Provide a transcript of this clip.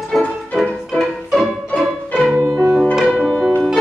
(no speech)